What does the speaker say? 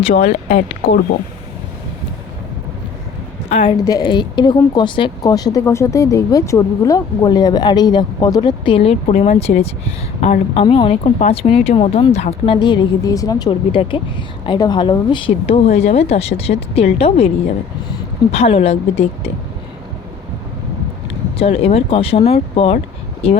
জল অ্যাড করব। আর এরকম কষাতে কষাতেই দেখবে চর্বিগুলো গলে যাবে। আর এই দেখো কতটা তেলের পরিমাণ ছেড়েছে। আর আমি অনেকক্ষণ 5 মিনিটের মতন ঢাকনা দিয়ে রেখে দিয়েছিলাম চর্বিটাকে। আর এটা ভালোভাবে সিদ্ধও হয়ে যাবে, তার সাথে সাথে তেলটাও বেরিয়ে যাবে, ভালো লাগবে দেখতে। চলো এবার কষানোর পর এবার।